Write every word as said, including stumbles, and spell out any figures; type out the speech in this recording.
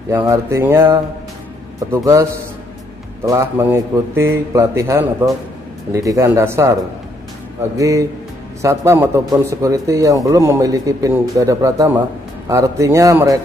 Yang artinya petugas telah mengikuti pelatihan atau pendidikan dasar. Bagi satpam ataupun security yang belum memiliki PIN Gada Pratama, artinya mereka